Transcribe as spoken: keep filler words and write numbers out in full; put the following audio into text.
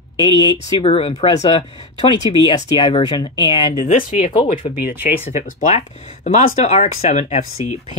eighty-eight Subaru Impreza twenty-two B S T I version, and this vehicle, which would be the Chase if it was black, the Mazda R X seven F C.